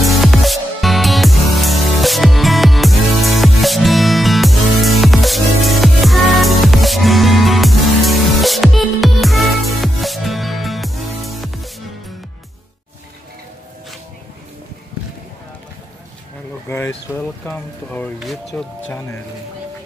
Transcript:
Hello guys, welcome to our YouTube channel.